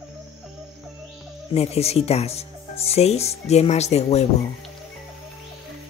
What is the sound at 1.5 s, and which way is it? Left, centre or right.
Speech, centre.